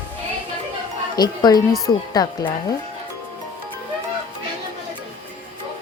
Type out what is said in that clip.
एक पळी मी सूप टाकलं आहे.